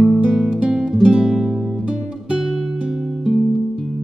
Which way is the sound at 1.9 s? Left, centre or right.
Centre.